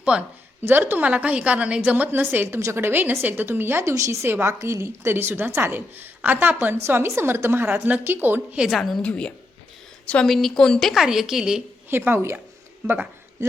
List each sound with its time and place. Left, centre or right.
0.0 s speech: centre
0.6 s a woman's voice: right
2.2 s a woman's voice: right
3.8 s a woman's voice: right
8.7 s a woman's voice: centre
9.0 s a woman's voice: centre
10.2 s a woman's voice: centre
11.0 s a woman's voice: centre
11.9 s a woman's voice: right